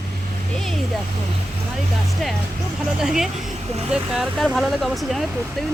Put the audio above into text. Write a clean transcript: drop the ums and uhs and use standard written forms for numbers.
এই দেখো, আমার এই গাছটা এত ভালো লাগে, তোমাদের কার কার ভালো লাগে অবশ্যই জানাবে। প্রত্যেকদিন।